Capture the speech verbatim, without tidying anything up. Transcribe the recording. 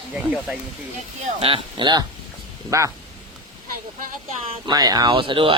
ยายเกี่ยวใส่ยิงที่ อ่ะเห็นแล้วเห็นเปล่า ถ่ายกับพระอาจารย์ ไม่เอาซะด้วย